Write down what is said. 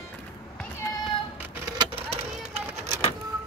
Thank you.